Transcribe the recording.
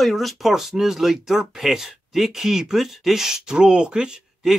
Irish person is like their pet. They keep it, they stroke it, they